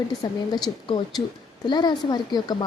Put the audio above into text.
సమయంగా చెప్పుకోవచ్చు. తులారాశి వారికి యొక్క.